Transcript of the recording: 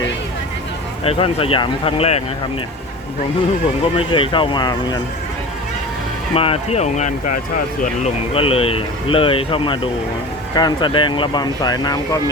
ไอคอนสยามครั้งแรกนะครับเนี่ย ผมก็ไม่เคยเข้ามาเหมือนกัน มาเที่ยวงานกาชาดสวนลุมก็เลยเข้ามาดู การแสดงระบำสายน้ำก็มี